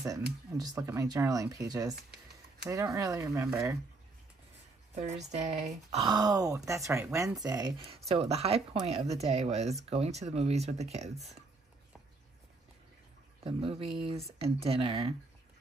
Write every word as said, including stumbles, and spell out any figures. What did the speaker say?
And just look at my journaling pages. I don't really remember. Thursday. Oh, that's right. Wednesday. So the high point of the day was going to the movies with the kids. The movies and dinner.